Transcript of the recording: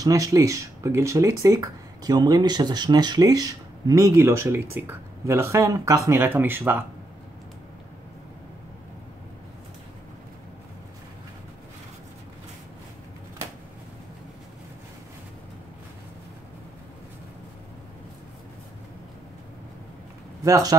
2/3 בגיל של איציק, כי אומרים לי שזה 2/3 מגילו של איציק, ולכן כך נראית המשוואה. ועכשיו